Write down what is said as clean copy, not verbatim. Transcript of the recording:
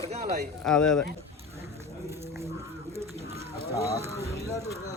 അതെ അതെ.